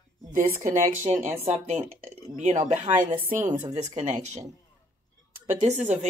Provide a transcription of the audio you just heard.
this connection and something, you know, behind the scenes of this connection. But this is a